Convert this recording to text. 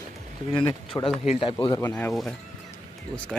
तो इन्होंने छोटा सा हिल टाइप का उधर बनाया हुआ है, उसका।